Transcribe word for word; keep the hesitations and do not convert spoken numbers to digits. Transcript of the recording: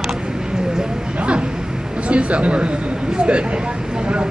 Yeah, let's use that word. It's good.